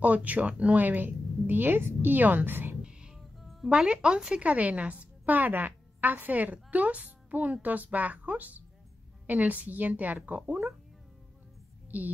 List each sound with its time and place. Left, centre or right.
0.0 s a woman's voice: right
2.8 s music: centre
3.7 s a woman's voice: centre